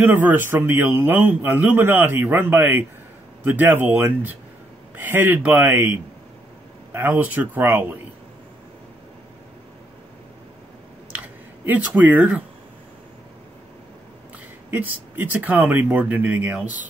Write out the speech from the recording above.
Universe from the Illuminati, run by the devil and headed by Aleister Crowley. It's weird. It's a comedy more than anything else.